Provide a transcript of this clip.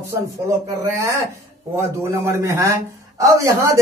Option follow कर रहे हैं, वह 2 नंबर में है। अब यहाँ।